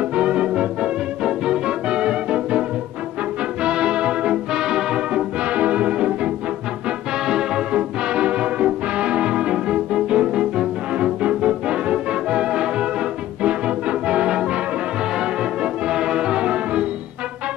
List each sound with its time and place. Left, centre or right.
0.0 s music: right
1.2 s music: centre
3.6 s music: right
5.4 s music: right
7.2 s music: centre